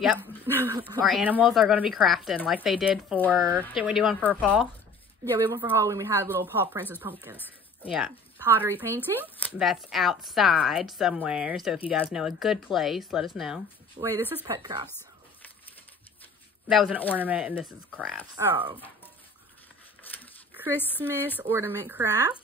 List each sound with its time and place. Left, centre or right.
0.0 s speech: centre
5.5 s speech: centre
7.9 s speech: centre
13.9 s speech: centre
14.9 s a sound: centre
16.6 s speech: centre
20.0 s a sound: centre
20.7 s speech: centre
21.5 s speech: centre